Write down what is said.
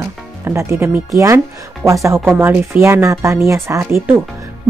Kendati demikian, kuasa hukum Olivia Nathania saat itu